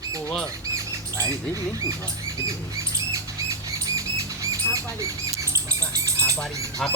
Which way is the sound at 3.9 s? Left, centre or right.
Right.